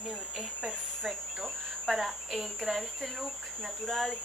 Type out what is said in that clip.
Nude es perfecto para crear este look natural.